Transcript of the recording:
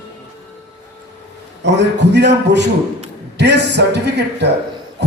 আমাদের ক্ষুদিরাম বসুর ডেথ সার্টিফিকেটটা।